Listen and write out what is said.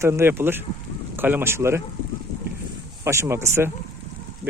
Yapılır kalem aşıları. Aşı makası.